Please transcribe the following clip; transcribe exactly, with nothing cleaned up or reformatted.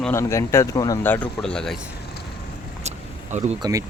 ಒಂದೊಂದು ಗಂಟೆ ಆದರೂ ಒಂದೊಂದು ಆರ್ಡ್ರು ಕೊಡಲ್ಲ ಗೈಸ್. ಅವ್ರಿಗೂ ಕಮಿಟ್.